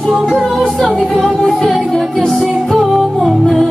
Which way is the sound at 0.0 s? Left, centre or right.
Centre.